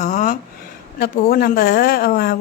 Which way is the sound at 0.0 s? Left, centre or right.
Left.